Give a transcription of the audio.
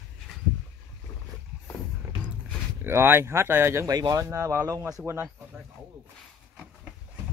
Rồi hết rồi, chuẩn bị bò lên bò luôn sư huynh ơi.